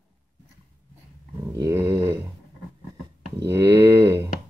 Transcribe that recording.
Yeah. Yeah.